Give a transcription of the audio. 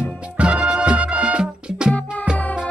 (no speech)